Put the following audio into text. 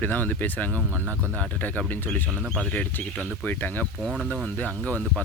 இப்படி தான் வந்து பேசுகிறாங்க. உங்கள் அண்ணாக்கு வந்து ஹார்ட் அட்டாக் அப்படின்னு சொல்லி சொன்னதும் பதறி அடிச்சுக்கிட்டு வந்து போயிட்டாங்க. போனதும் வந்து அங்கே வந்து.